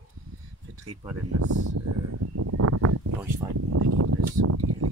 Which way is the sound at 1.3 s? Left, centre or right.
Right.